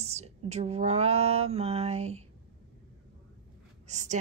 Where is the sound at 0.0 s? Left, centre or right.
Right.